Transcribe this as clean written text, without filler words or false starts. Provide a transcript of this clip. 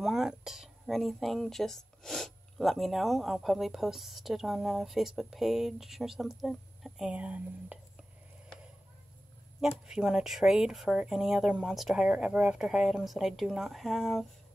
Want or anything, just let me know. I'll probably post it on a Facebook page or something. And yeah, if you want to trade for any other Monster High or EverAfter High items that I do not have,